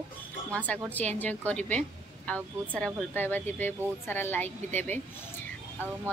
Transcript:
ମୁଁ ଆଶା କରୁଛି ଏନ୍ଜୟ କରିବେ ଆଉ ବହୁତ ସାରା ଭଲ ପାଇବା ଦେବେ, ବହୁତ ସାରା ଲାଇକ୍ ବି ଦେବେ। ଆଉ।